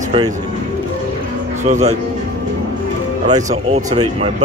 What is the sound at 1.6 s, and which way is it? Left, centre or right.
Speech, right.